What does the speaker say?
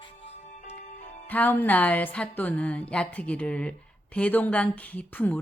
다음 날 사또는 야트기를 대동강 깊은